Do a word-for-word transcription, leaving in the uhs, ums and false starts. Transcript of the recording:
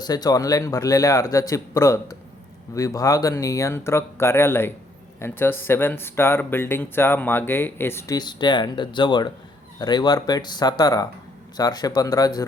तसेच ऑनलाईन भरलेल्या अर्जाची प्रत विभाग नियंत्रक कार्यालय यांच्या सेवन स्टार बिल्डिंगच्या मागे, S T stand जवळ, रविवार पेठ, सातारा चारशे पंधरा झिरो.